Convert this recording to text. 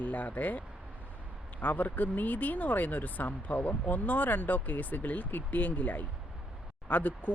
അല്ലാതെ അവർക്ക് നീതി എന്ന് പറയുന്നൊരു സംഭവം ഒന്നോ രണ്ടോ കേസുകളിൽ കിട്ടിയെങ്കിലായി. അത്.